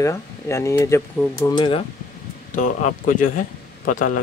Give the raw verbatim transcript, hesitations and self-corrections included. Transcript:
यानी ये जब घूमेगा तो आपको जो है पता लग।